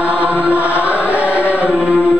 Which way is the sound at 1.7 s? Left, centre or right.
Centre.